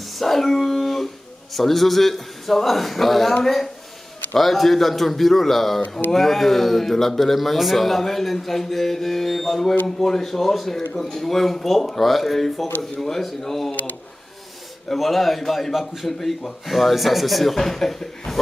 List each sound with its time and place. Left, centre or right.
0.0 s a sound: centre
0.6 s dog: centre
1.5 s a man's voice: centre
5.8 s mantra: left
6.1 s a man's voice: centre
15.0 s a man's voice: centre